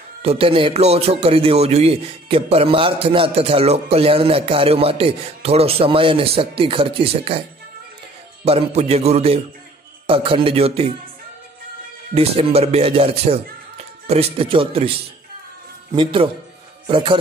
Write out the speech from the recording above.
તો તેને એટલો ઓછો કરી દેવો જોઈએ કે પરમાર્થના તથા લોક કલ્યાણના કાર્યો માટે થોડો સમય અને શક્તિ ખર્ચી શકાય. પરમ પૂજ્ય ગુરુદેવ, અખંડ જ્યોતિ, ડિસેમ્બર 2006, પૃષ્ઠ 34. મિત્રો, પ્રખર.